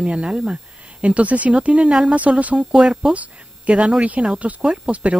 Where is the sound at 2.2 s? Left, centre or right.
Right.